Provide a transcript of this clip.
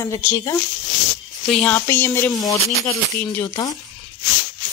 रखिएगा। तो यहाँ पे ये मेरे मॉर्निंग का रूटीन जो था।